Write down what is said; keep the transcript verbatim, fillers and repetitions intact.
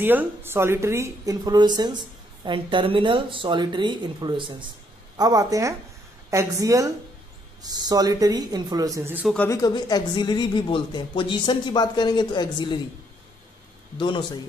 Solitary inflorescence and terminal solitary inflorescence. अब आते हैं axial solitary inflorescence, इसको कभी कभी एक्सिलरी भी बोलते हैं। पोजीशन की बात करेंगे तो एक्सिलरी, दोनों सही है।